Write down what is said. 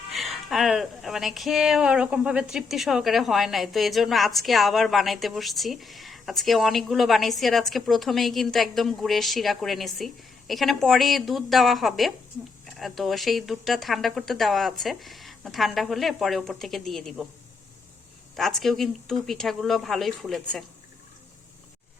আর মানে খেয়ে ওরকম ভাবে তৃপ্তি সহকারে হয় নাই, তো এই জন্য আজকে আবার বানাইতে বসছি। আজকে অনেকগুলো বানাইছি, আর আজকে প্রথমেই কিন্তু একদম গুড়ের শিরা করে নিছি। এখানে পরে দুধ দেওয়া হবে, তো সেই দুধটা ঠান্ডা করতে দেওয়া আছে, ঠান্ডা হলে পরে ওপর থেকে দিয়ে দিব। তো আজকেও কিন্তু পিঠাগুলো ভালোই ফুলেছে।